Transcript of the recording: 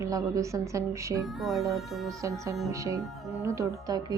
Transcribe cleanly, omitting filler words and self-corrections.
ಆಗೋದು, ಸಣ್ಣ ಸಣ್ಣ ವಿಷಯಕ್ಕೂ ಅಳೋದು, ಸಣ್ಣ ಸಣ್ಣ ವಿಷಯಕ್ಕೂ ದೊಡ್ಡದಾಗಿ.